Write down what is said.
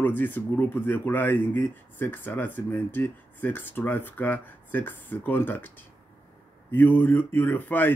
This group, they crying sex harassment, sex trafficker, sex contact. You find.